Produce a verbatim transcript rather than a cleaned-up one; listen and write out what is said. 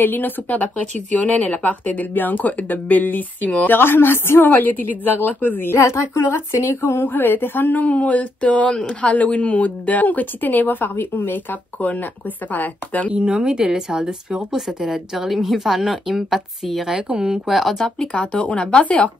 Pennellino super da precisione nella parte del bianco ed è bellissimo, però al massimo voglio utilizzarla così. Le altre colorazioni comunque, vedete, fanno molto Halloween mood. Comunque ci tenevo a farvi un make up con questa palette. I nomi delle cialde, spero possiate leggerli, mi fanno impazzire. Comunque ho già applicato una base occhi.